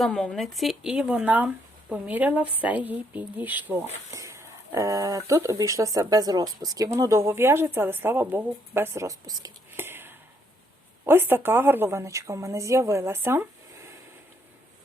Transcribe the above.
Замовниці, і вона поміряла, все їй підійшло. Тут обійшлося без розпусків. Воно довго в'яжеться, але, слава Богу, без розпусків. Ось така горловиночка у мене з'явилася.